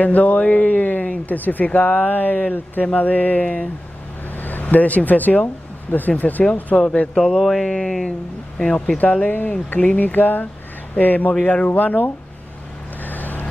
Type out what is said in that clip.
Hoy intensificar el tema de desinfección, sobre todo en hospitales, en clínicas, mobiliario urbano.